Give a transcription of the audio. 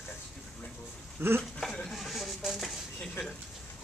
That stupid rainbow. 25. Yeah.